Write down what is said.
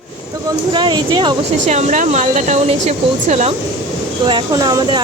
তো বন্ধুরা, এই যে অবশেষে আমরা মালদা টাউনে এসে পৌঁছলাম। তো এখন আমাদের।